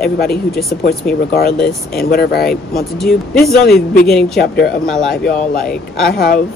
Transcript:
Everybody who just supports me regardless and whatever I want to do. This is only the beginning chapter of my life, y'all. Like, I have